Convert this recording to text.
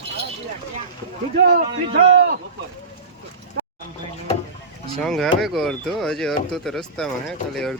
પીધો પીધો. સંઘ આવે ગયો અડધો, હજી અડધો તો રસ્તામાં હે, ખાલી.